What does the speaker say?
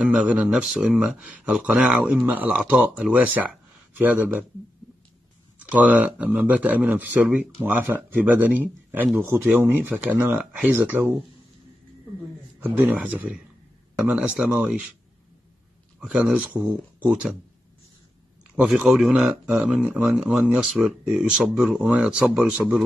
إما غنى النفس وإما القناعة وإما العطاء الواسع في هذا الباب. قال من بات آمنا في سربه معافى في بدنه عنده قوت يومه فكأنما حيزت له الدنيا وحذافيرها. من أسلم وإيش وكان رزقه قوتا. وفي قوله هنا من يصبر يصبر ومن يتصبر يصبر.